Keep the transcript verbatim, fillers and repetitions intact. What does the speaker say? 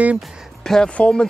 Performance.